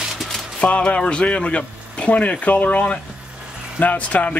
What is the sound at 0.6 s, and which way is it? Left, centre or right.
Speech, left.